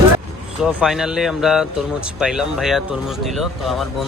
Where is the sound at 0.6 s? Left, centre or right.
Centre.